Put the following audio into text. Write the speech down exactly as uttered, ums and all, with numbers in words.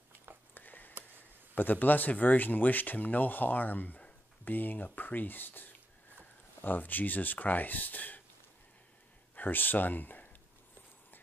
But the Blessed Virgin wished him no harm, being a priest of Jesus Christ, her son.